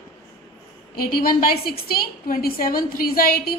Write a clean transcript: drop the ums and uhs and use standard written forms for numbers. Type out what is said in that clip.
81 by 16, 27 3 are 81.